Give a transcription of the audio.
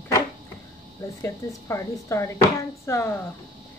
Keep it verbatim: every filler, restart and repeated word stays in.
Okay, let's get this party started. Cancer.